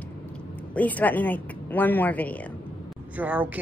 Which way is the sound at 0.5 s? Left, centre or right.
Centre.